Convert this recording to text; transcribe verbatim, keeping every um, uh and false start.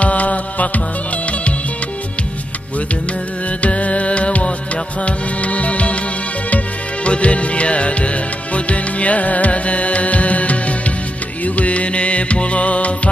Bakan, gözümüzde ot yakan, bu dünyada, bu dünyada söygünü pula.